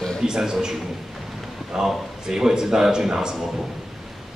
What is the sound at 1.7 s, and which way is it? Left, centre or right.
A man's voice, centre.